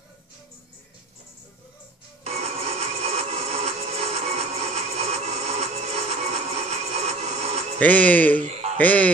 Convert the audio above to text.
Hey, hey.